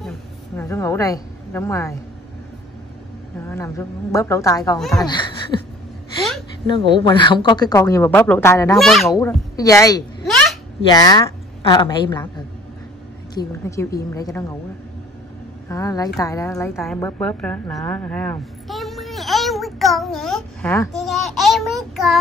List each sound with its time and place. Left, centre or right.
0.6 s speech: centre
3.4 s speech: centre
4.7 s child singing: centre
5.0 s speech: centre
6.7 s speech: centre
8.7 s child singing: centre
9.1 s speech: centre
10.2 s a sound: centre
10.9 s a woman's voice: centre
13.3 s speech: centre
15.7 s a woman's voice: centre
21.0 s child singing: centre